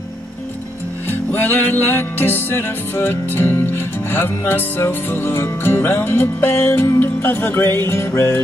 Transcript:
Well, I'd like to set a foot and have myself a look around the bend of the great red.